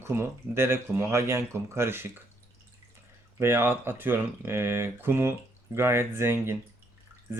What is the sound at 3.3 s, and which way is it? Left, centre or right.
Speech, right.